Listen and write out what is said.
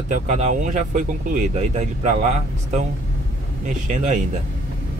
Até o canal 1 já foi concluído. Aí daí pra lá estão mexendo ainda.